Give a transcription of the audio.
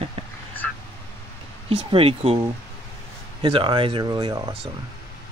He's pretty cool. His eyes are really awesome.